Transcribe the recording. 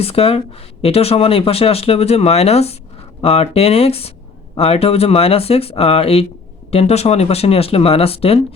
Square, এটাও সমান এই পাশে আসলে হবে যে মাইনাস আর 10 এক্স, আর এটা হবে যে মাইনাস এক্স, আর এই 10টা সমান এই পাশে নিয়ে আসলে -10।